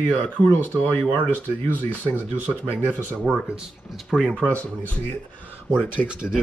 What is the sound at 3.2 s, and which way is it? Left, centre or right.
Speech, right.